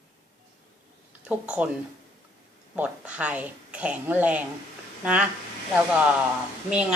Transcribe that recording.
ทุกคน ปลอดภัยแข็งแรงนะ แล้วก็มี